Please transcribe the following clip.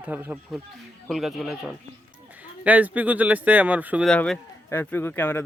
হবে সব ফুল ফুল গাছগুলো। চল গাইজ, পিকু চলে এসছে, আমার সুবিধা হবে। পিকু ক্যামেরা।